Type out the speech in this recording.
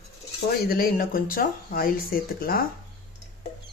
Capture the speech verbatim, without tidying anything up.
இப்போது இதில் இன்னும் கொஞ்சம் ஆயில் சேர்த்துக்கலாம்.